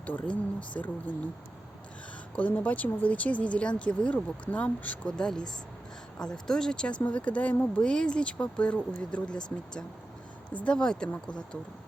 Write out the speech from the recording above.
Вторинну сировину. Коли ми бачимо величезні ділянки вирубок, нам шкода ліс. Але в той же час ми викидаємо безліч паперу у відро для сміття. Здавайте макулатуру.